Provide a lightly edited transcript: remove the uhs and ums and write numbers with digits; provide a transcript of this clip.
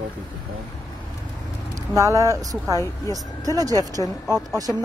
No ale słuchaj, jest tyle dziewczyn od 18.